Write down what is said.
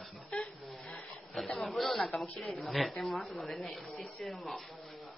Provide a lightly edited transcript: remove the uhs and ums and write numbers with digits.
とてもブルーなんかも綺麗に残ってますのでね、刺繍も。